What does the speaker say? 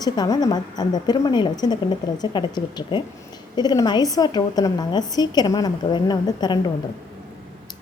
வச்சுக்காமல் அந்த பெருமனையில் வச்சு இந்த கிண்ணத்தில் வச்சு கடைச்சிக்கிட்டு இருக்கு. இதுக்கு நம்ம ஐஸ் வாட்டர் ஊற்றினோம்னாங்க சீக்கிரமாக நமக்கு வெண்ணெய் வந்து திரண்டு வந்துடும்.